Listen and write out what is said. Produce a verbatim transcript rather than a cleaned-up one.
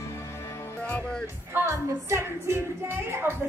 Robert. On the seventeenth day of the